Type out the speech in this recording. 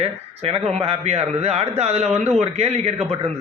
So எனக்கு ரொம்ப ஹாப்பியாக இருந்தது. அடுத்து அதில் வந்து ஒரு கேள்வி கேட்கப்பட்டிருந்தது.